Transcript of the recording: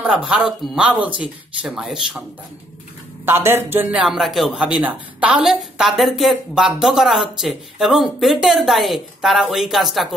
আমরা ভারত মা বলছি, সে মায়ের সন্তান। তাদের জন্য আমরা কেউ ভাবি না। তাহলে তাদেরকে বাধ্য করা হচ্ছে এবং পেটের দায়ে তারা ওই কাজটা।